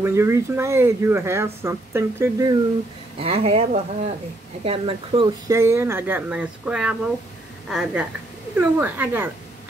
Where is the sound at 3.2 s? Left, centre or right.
Right.